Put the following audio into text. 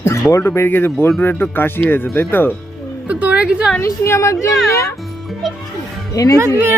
বল্টু বেরিয়ে গেছে, বল্টুর একটু কাশি হয়েছে, তাই তো? তো তোরা কিছু আনিসনি আমার জন্য? এনেছি।